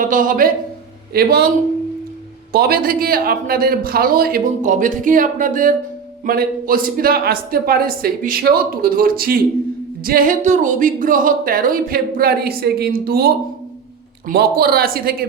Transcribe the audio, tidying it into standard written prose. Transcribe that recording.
হবে এবং কবে থেকে আপনাদের ভালো এবং কবে থেকে আপনাদের মানে অসুবিধা আসতে পারে সেই বিষয়েও তুলে ধরছি। যেহেতু রবি গ্রহ 13ই ফেব্রুয়ারি সে কিন্তু মকর রাশি থেকে।